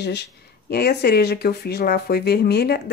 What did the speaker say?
E aí, a cereja que eu fiz lá foi vermelha.